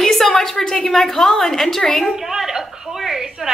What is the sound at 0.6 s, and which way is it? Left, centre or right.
A woman's voice, centre.